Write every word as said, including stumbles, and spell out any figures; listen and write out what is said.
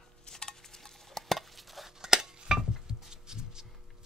(no speech)